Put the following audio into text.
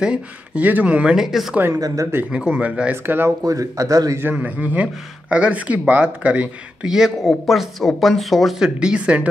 ये जो मूवमेंट है इस कॉइन के अंदर देखने को मिल रहा है। इसके अलावा कोई अदर रीजन नहीं है। अगर इसकी बात करें तो ये एक open source.